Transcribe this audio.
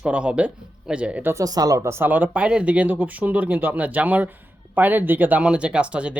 করা হবে। এই যে এটা হচ্ছে সালোয়ারটা, সালোয়ারের পায়ের দিকে কিন্তু খুব সুন্দর কিন্তু আপনার জামার পায়ের দিকে দামানের যে কাজটা যে।